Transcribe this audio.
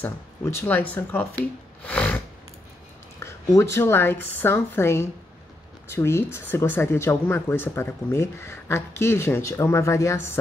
Would you like some coffee? Would you like something to eat? Você gostaria de alguma coisa para comer? Aqui, gente, é uma variação.